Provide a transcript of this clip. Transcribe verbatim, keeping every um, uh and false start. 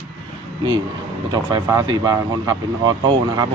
นี่กระจกไฟฟ้าสี่บานคนขับเป็นออโต้นะครับ